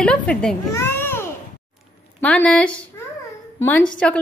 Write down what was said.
लो फिर देंगे। मानस, मंच चॉकलेट।